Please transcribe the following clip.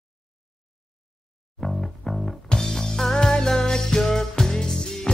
I like your.